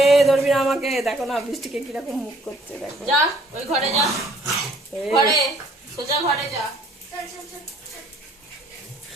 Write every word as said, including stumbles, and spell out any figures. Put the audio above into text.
ধরবি না আমাকে। দেখো না বৃষ্টিকে কিরকম মুখ করছে, দেখো। যা ওই ঘরে যা, ঘরে সোজা ঘরে যা।